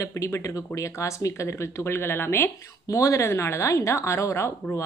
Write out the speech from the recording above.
பிடிபட்டிருக்கக்கூடிய cosmic கதிர்கள் துகள்கள் எல்லாமே மோதுறதுனால தான் இந்த அரோரா உருவாகுது.